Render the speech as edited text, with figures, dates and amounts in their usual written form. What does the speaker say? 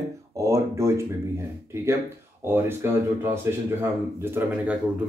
और डॉइच में भी हैं, ठीक है। और इसका जो ट्रांसलेशन जो है, हम जिस तरह मैंने कहा कि उर्दू।